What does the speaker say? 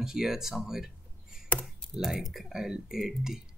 Here somewhere, like I'll add the.